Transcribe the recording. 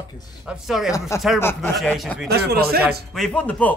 I'm sorry, I'm terrible pronunciations. We do apologise. Well, you've won the book.